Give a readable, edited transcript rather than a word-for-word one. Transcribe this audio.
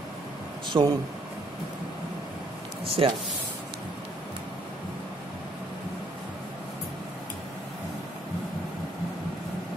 松下。